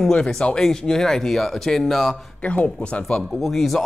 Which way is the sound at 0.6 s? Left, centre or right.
Centre.